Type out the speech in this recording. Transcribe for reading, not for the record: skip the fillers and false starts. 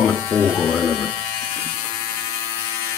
Puukolla helvettiin.